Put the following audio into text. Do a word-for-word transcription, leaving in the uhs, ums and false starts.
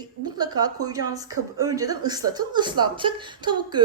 Mutlaka koyacağınız kabı önceden ıslatın. Islattık. Tavuk